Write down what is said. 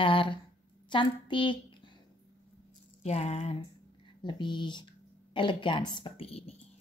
Cantik dan lebih elegan seperti ini.